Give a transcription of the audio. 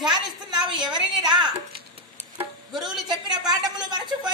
ధ్యానిస్తున్నావు ఎవరిని రా? గురువులు చెప్పిన పాఠములు మర్చిపోయి.